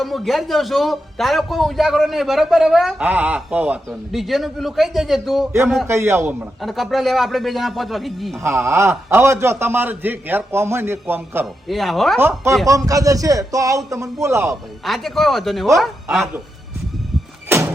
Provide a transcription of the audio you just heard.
હું ઘેર જાઉં છું, તારો કોઈ ઉજાગરો નહીં, બરોબર હવે? હા, કોઈ વાંધો નહીં. ડીજે નું પેલું કહી દેજે તું. એ હું કહી આવું હમણાં. અને કપડા લેવા આપણે બે જણા 5 વાગે જઈએ. હા, હવે જો તમારે જે ઘેર કોમ હોય ને એ કોમ કરો. એ હા હો. હો, કોઈ કોમકાજ હશે તો આવું તમને બોલાવો ભાઈ. આ તે કોઈ વાંધો નહીં હો. હા, જો.